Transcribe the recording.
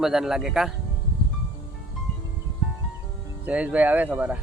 મજાને લાગે કા? જયેશભાઈ આવે છે અમારા.